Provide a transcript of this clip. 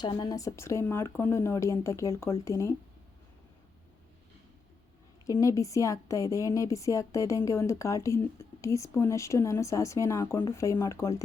ಚಾನಲ್ನ ಸಬ್ಸ್ಕ್ರೈಬ್ ಮಾಡಿಕೊಂಡು ನೋಡಿ ಅಂತ ಕೇಳ್ಕೊಳ್ತೀನಿ. ಎಣ್ಣೆ ಬಿಸಿ ಆಗ್ತಾಯಿದೆ. ಎಣ್ಣೆ ಬಿಸಿ ಆಗ್ತಾಯಿದ್ದಂಗೆ ಒಂದು ಕಾಲು ಟೀ ಸ್ಪೂನಷ್ಟು ನಾನು ಸಾಸಿವೆನ ಹಾಕ್ಕೊಂಡು ಫ್ರೈ ಮಾಡ್ಕೊಳ್ತೀನಿ.